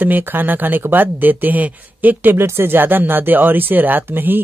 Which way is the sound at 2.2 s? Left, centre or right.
Right.